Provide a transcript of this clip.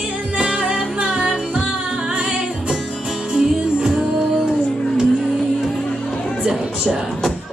Out of my mind. You know me, don't ya?